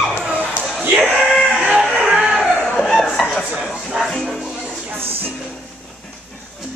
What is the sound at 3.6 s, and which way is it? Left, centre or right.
Music, centre.